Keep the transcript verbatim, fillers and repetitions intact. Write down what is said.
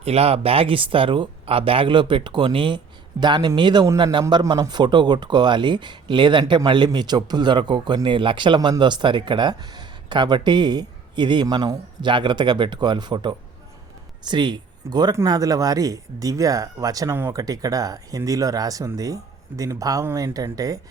ఇలా బ్యాగ్ ఇస్తారు. ఆ బ్యాగ్లో పెట్టుకొని దాని మీద ఉన్న నెంబర్ మనం ఫోటో కొట్టుకోవాలి. లేదంటే మళ్ళీ మీ చెప్పులు దొరకవు. కొన్ని లక్షల మంది వస్తారు ఇక్కడ. కాబట్టి ఇది మనం జాగ్రత్తగా పెట్టుకోవాలి ఫోటో. శ్రీ గోరఖ్నాథుల వారి దివ్య వచనం ఒకటి ఇక్కడ హిందీలో రాసి ఉంది. దీని భావం ఏంటంటే.